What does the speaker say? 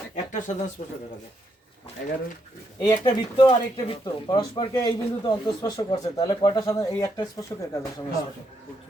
একটা সাধারণ স্পর্শক আঁকা যায়। এই একটা বৃত্ত আর একটা বৃত্ত পরস্পরকে এই বিন্দুতে অন্তঃস্পর্শ করছে, তাহলে কয়টা সাধারণ? এই একটা স্পর্শক আঁকা যায় সাধারণ স্পর্শক।